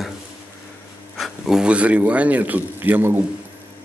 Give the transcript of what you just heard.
Вызревание тут я могу.